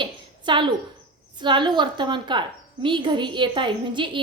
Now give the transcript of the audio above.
चालू चालू वर्तमान काळ. मी घरी येत आहे म्हणजे.